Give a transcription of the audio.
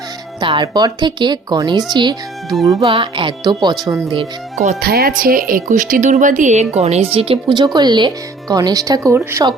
তারপর থেকে গণেশজির দূর্বা এত পছন্দের। কথায় আছে 21টি দূর্বা দিয়ে গণেশজিকে পুজো করলে গণেশ ঠাকুর।